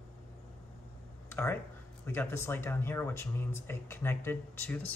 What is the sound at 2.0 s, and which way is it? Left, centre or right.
Speech, centre.